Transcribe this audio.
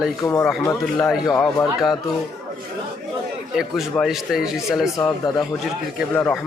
আলাইকুম রহমতুল্লাহ আবরকাতু। 21, 22, 23 ইসালে সব দাদা হুজুর পীর কেবলা।